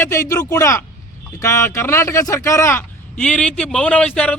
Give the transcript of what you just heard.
ಇದ್ರೂ ಕೂಡ ಕರ್ನಾಟಕ ಸರ್ಕಾರ ಈ ರೀತಿ ಮೌನ ವಹಿಸ್ತಾ ಇರೋದು.